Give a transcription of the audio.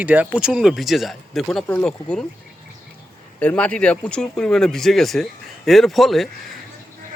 এটা প্রচণ্ড ভিজে যায়। দেখুন আপনারা লক্ষ্য করুন, এর মাটিটা প্রচুর পরিমাণে ভিজে গেছে। এর ফলে।